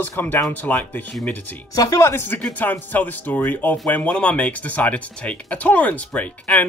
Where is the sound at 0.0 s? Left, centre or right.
Left.